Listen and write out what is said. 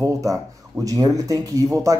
Voltar. O dinheiro ele tem que ir e voltar.